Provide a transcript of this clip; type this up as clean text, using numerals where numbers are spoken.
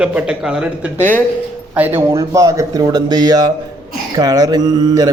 ഇഷ്ടപ്പെട്ട കളർ എടുത്തിട്ട് അതിന്റെ ഉൾഭാഗത്തിലൂടെ എന്ത് ചെയ്യുക? കളർ ഇങ്ങനെ.